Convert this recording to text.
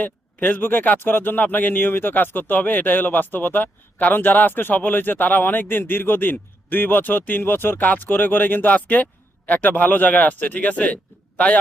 ফেসবুকে কাজ করার জন্য আপনাকে নিয়মিত কাজ করতে হবে, এটাই হলো বাস্তবতা। কারণ যারা আজকে সফল হয়েছে তারা অনেক দিন, দীর্ঘদিন 2 বছর 3 বছর কাজ করে করে কিন্তু আজকে একটা ভালো জায়গায় আসছে, ঠিক আছে? তাই।